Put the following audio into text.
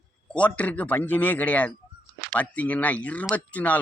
கோட்டருக்கு பஞ்சமே கிடையாது. பார்த்தீங்கன்னா 24.